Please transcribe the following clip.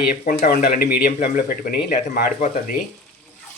వేపుకుంటూ ఉండాలండి మీడియం ఫ్లేమ్లో పెట్టుకుని, లేకపోతే మాడిపోతుంది.